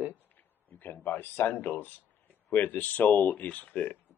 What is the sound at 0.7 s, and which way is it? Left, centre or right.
Speech, left.